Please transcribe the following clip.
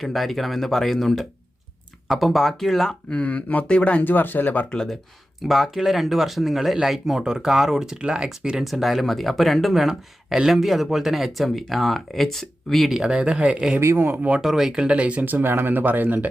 ഉണ്ടായിരിക്കണമെന്ന് പറയുന്നുണ്ട്. അപ്പം ബാക്കിയുള്ള മൊത്തം ഇവിടെ 5 വർഷമല്ലേ പറഞ്ഞിട്ടുള്ളത്. ബാക്കിയുള്ള 2 വർഷം നിങ്ങൾ light motor car ഓടിച്ചിട്ടുള്ള experience ഉണ്ടായാലും മതി. അപ്പോൾ രണ്ടും വേണം, LMV അതുപോലെ തന്നെ HMV, HVD, അതായത് ഹെവി മോട്ടോർ വെഹിക്കിളിന്റെ ലൈസൻസും വേണമെന്ന് പറയുന്നുണ്ട്.